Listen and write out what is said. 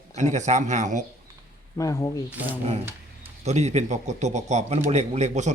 อันนี้ก็356 มาหกอีกพี่น้อง ตัวนี้จะเป็นประกอบตัวประกอบมันบ่เลขบ่ชน